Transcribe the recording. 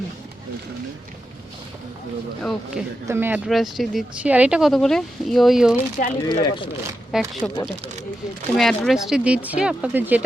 ওকে, তো আমি অ্যাড্রেসটি দিচ্ছি। আর এটা কত করে? ইয়ো ইয়ো 100 করে। তো আমি অ্যাড্রেসটি দিচ্ছি, আপনাদের যেটা।